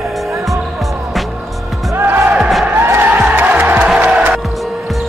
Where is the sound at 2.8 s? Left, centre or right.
Right.